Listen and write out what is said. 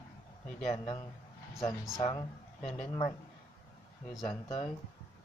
Thì đèn đang dần sáng lên đến mạnh, thì dẫn tới.